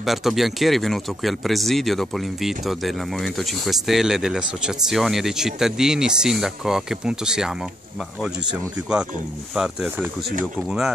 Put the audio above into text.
Alberto Biancheri è venuto qui al presidio dopo l'invito del Movimento 5 Stelle, delle associazioni e dei cittadini. Sindaco, a che punto siamo? Ma oggi siamo venuti qua con parte anche del Consiglio Comunale.